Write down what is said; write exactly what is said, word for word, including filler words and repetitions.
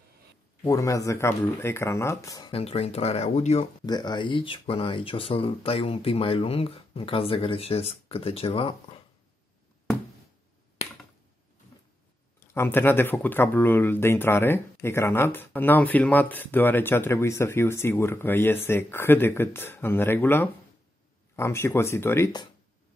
Urmează cablul ecranat pentru o intrare audio de aici până aici. O să-l tai un pic mai lung în caz de greșesc câte ceva. Am terminat de făcut cablul de intrare ecranat. N-am filmat deoarece a trebuit să fiu sigur că iese cât de cât în regulă. Am și cositorit.